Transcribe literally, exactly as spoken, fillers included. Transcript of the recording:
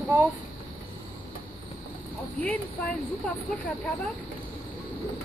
Drauf. Auf jeden Fall ein super frischer Tabak.